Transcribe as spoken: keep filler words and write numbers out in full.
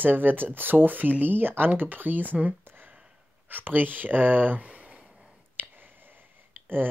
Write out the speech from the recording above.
Wird Zoophilie angepriesen, sprich äh,